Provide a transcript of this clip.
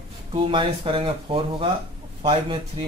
2 minus करेंगे 4 होगा, 5 में 3।